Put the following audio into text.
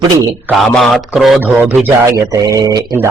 இப்படி காமாத் குரோதோபிஜாயதே, இந்த